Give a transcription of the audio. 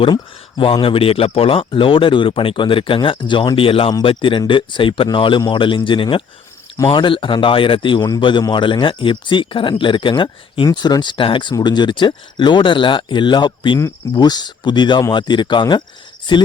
வரும். வாங்க வீடியோக்கில் போகலாம். லோடர் விற்பனைக்கு வந்திருக்காங்க. ஜாண்டி எல்லாம் 52 04 மாடல் இன்ஜினுங்க. மாடல் 2009 மாடலுங்க. எஃப்சி கரண்ட்டில் இருக்குங்க. இன்சூரன்ஸ் டேக்ஸ் முடிஞ்சிருச்சு. லோடரில் எல்லா பின் புஷ் புதிதாக மாற்றிருக்காங்க.